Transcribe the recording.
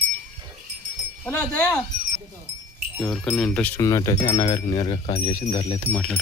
ఎవరికైనా ఇంట్రెస్ట్ ఉన్నట్టయితే అన్నగారికి నేరుగా కాల్ చేసి ధరలు అయితే మాట్లాడుకోవచ్చు.